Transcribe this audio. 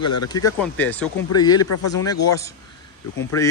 Galera, o que que acontece? Eu comprei ele pra fazer um negócio. Eu comprei